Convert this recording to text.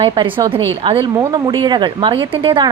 പരിശോധനയിൽ അതിൽ 3 മുടിയിഴകൾ മറിയത്തിന്റേതാണ്.